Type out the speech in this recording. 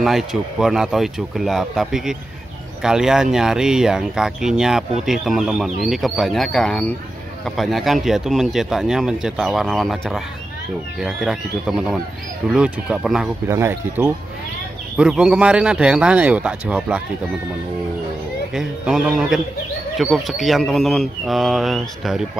Hijau bon atau hijau gelap, tapi kalian nyari yang kakinya putih, teman-teman. Ini kebanyakan dia tuh mencetaknya mencetak warna-warna cerah tuh, kira-kira gitu, teman-teman. Dulu juga pernah aku bilang kayak gitu. Berhubung kemarin ada yang tanya, yuk tak jawab lagi, teman-teman. Oh, oke teman-teman, mungkin cukup sekian, teman-teman, dari.